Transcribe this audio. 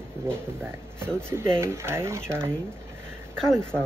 Welcome back. So today I am trying cauliflower.